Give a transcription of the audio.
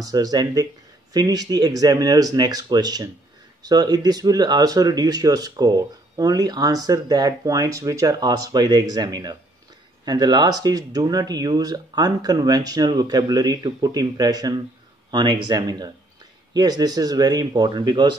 Answers and they finish the examiner's next question. So this will also reduce your score. Only answer that points which are asked by the examiner. And the last is, do not use unconventional vocabulary to put impression on examiner. Yes, this is very important because